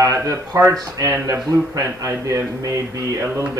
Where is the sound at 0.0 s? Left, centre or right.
Right.